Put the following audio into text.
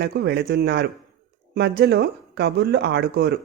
వెళుతున్నారు. మధ్యలో కబుర్లు ఆడుకోరు.